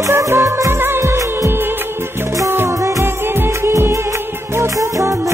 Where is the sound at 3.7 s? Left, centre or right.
Right.